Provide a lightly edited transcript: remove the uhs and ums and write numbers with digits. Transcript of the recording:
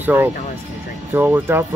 So without